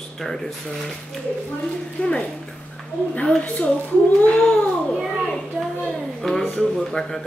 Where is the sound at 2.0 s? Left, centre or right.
Left.